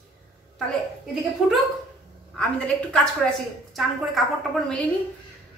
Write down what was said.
তাহলে এদিকে ফুটুক, আমি তাহলে একটু কাজ করে আসি, চান করে কাপড় টাপড় মেলে নিই।